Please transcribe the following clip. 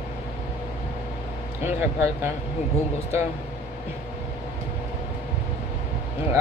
I'm the type of person who Googles stuff.